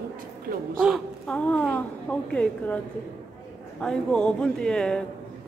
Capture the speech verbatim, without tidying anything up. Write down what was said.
Close. 아, 오케이, 그렇지. 아이고, 오 분 뒤에.